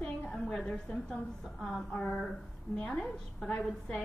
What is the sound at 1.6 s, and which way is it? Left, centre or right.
A woman's voice, centre.